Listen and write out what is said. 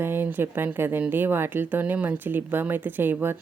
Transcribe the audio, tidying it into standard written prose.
అని చెప్పాను కదండి, వాటితోనే మంచి లిప్ బామ్ అయితే చేయబోతున్నాను.